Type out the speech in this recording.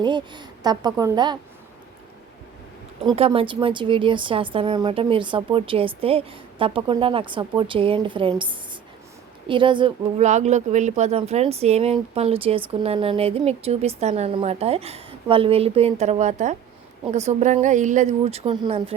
తప్పకుండా ఇంకా మంచి మంచి వీడియోస్ చేస్తానన్నమాట. మీరు సపోర్ట్ చేస్తే తప్పకుండా నాకు సపోర్ట్ చేయండి ఫ్రెండ్స్. ఈరోజు వ్లాగ్లోకి వెళ్ళిపోదాం ఫ్రెండ్స్. ఏమేమి పనులు చేసుకున్నాను అనేది మీకు చూపిస్తాను అనమాట. వాళ్ళు వెళ్ళిపోయిన తర్వాత ఇంకా శుభ్రంగా ఇల్లు అది ఊడ్చుకుంటున్నాను.